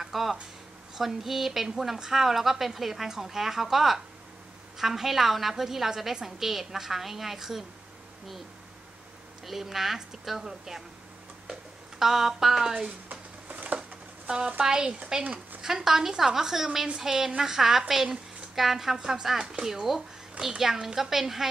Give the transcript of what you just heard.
ก็ คนที่เป็นผู้นำเข้าแล้วก็เป็นผลิตภัณฑ์ของแท้เขาก็ ทำให้เรานะเพื่อที่เราจะได้สังเกตนะคะง่ายๆขึ้น นี่ อย่าลืมนะสติกเกอร์โฮโลแกรม ต่อไปเป็นขั้นตอนที่ 2 ก็คือ maintain นะคะ เป็นการทำความสะอาดผิว อีกอย่างหนึ่งก็เป็น